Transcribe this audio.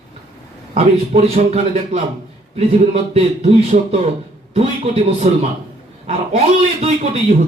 আমি পরিসংখ্যানে দেখলাম পৃথিবীর মধ্যে 202 কোটি মুসলমান আর অনলি 2 কোটি ইহুদি।